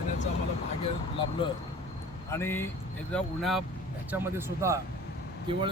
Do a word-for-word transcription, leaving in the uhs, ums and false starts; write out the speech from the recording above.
देण्याचं आम्हाला भाग्य लाभलं आणि याच्या उन्हा ह्याच्यामध्ये सुद्धा केवळ.